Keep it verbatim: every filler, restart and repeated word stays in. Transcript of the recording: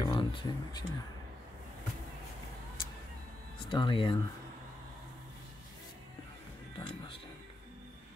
One, two, yeah. Start again. Diagnostic.